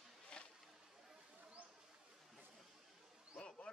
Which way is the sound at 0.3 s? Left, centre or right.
Left.